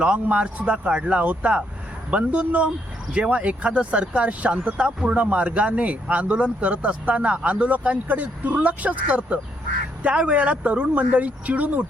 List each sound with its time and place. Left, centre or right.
0.0 s speech: right